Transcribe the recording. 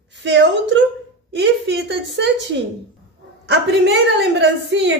Feltro e fita de cetim. A primeira lembrancinha